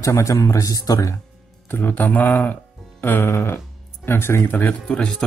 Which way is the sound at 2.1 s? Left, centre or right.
Left.